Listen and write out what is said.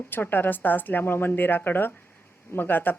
छोटा रस्ता असल्यामुळं मंदिराकडं मग आता.